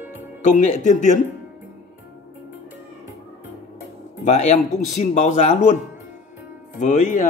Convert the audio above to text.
Công nghệ tiên tiến. Và em cũng xin báo giá luôn với.